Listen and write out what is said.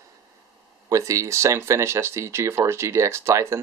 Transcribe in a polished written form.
With the same finish as the GeForce GTX Titan.